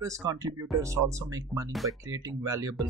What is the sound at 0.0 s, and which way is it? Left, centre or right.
Speech, right.